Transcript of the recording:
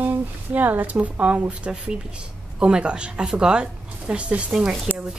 And yeah, let's move on with the freebies. Oh my gosh, I forgot. There's this thing right here.